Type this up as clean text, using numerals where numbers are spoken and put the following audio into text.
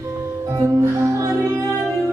Fy nghariad.